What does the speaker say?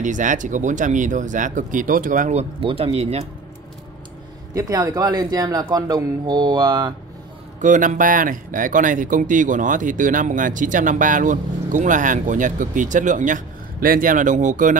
Thì giá chỉ có 400.000 thôi, giá cực kỳ tốt cho các bác luôn, 400.000 nhá. Tiếp theo thì các bác lên cho em là con đồng hồ cơ 53 này. Đấy, con này thì công ty của nó thì từ năm 1953 luôn, cũng là hàng của Nhật cực kỳ chất lượng nhá. Lên cho em là đồng hồ cơ.